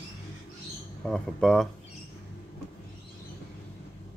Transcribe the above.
Half a bar.